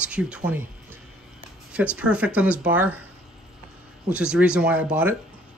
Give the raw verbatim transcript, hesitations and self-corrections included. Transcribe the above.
Cube twenty. Fits perfect on this bar, which is the reason why I bought it.